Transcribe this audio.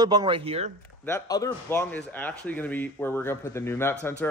Other bung right here. That other bung is actually going to be where we're going to put the new map sensor.